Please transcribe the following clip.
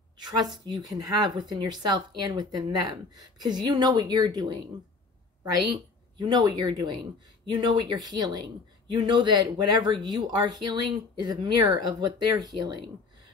Trust you can have within yourself and within them, because you know what you're doing, right? You know what you're doing. You know what you're healing. You know that whatever you are healing is a mirror of what they're healing.